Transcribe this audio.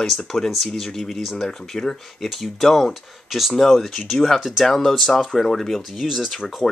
Place to put in CDs or DVDs in their computer. If you don't, just know that you do have to download software in order to be able to use this to record.